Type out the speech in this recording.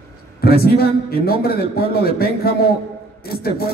Reciban en nombre del pueblo de Pénjamo este fuerte.